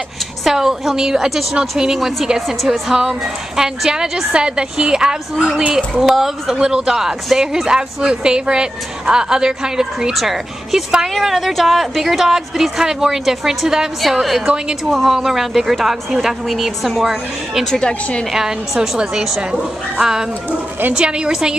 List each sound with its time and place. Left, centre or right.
0.4 s speech: centre
2.0 s speech: centre
3.0 s speech: centre
17.6 s a woman's voice: centre
18.3 s speech: centre